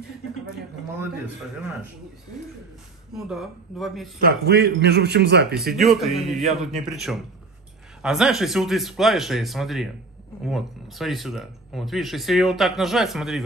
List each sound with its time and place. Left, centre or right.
3.2 s speech: centre
4.2 s a man's voice: right
5.8 s speech: centre